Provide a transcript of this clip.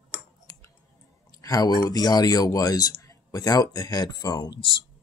How the audio was without the headphones.